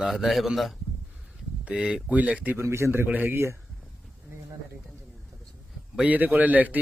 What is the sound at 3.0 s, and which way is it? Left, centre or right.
Speech, right.